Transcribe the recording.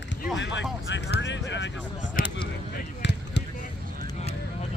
And like, I heard it and I just stopped moving.